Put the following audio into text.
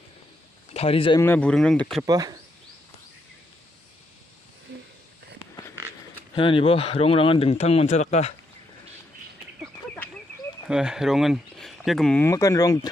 Tarijaemna buringrang dikripa. Ia nibo rongrangan dingtang mancha daka. Rongan. Ia gimikan rong.